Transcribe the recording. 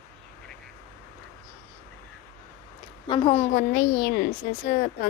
ลำโพงบนได้ยิน เซ็นเซอร์ตัว